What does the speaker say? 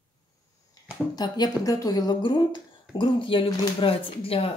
Так, я подготовила грунт. Грунт я люблю брать для